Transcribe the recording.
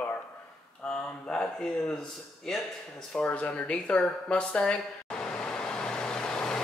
That is it as far as underneath our Mustang.